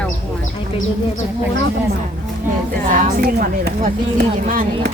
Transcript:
ให้ไปเรื่อยๆไปปูเนาะ 3-4 งวดนี่แหละ งวดที่สี่จะมานี่